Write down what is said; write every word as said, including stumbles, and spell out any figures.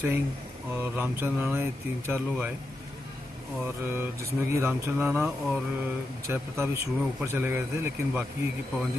सिंह और रामचंद्र राणा, ये तीन चार लोग आए और जिसमें कि रामचंद्र राणा और जयप्रताप शुरू में ऊपर चले गए थे, लेकिन बाकी की पवन।